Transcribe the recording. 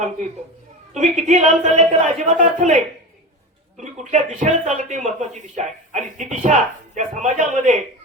सांगतो इथं, तुम्ही किती लांब चालले त्याला अजिबात अर्थ नाही. तुम्ही कुठल्या दिशेला चालले ते महत्वाची दिशा आहे आणि ती दिशा त्या समाजामध्ये.